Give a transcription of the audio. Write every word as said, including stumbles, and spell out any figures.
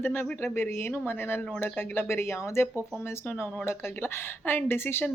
ಅದನ್ನು ಬಿಟ್ಟರೆ ಬೇರೆ ಏನೂ ಮನೆಯಲ್ಲಿ ನೋಡೋಕ್ಕಾಗಿಲ್ಲ, ಬೇರೆ ಯಾವುದೇ ಪರ್ಫಾರ್ಮೆನ್ಸ್ನೂ ನಾವು ನೋಡೋಕ್ಕಾಗಿಲ್ಲ. And decision.